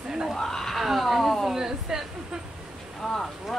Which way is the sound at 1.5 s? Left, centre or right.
Centre.